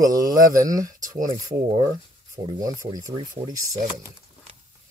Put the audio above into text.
11, 24, 41, 43, 47.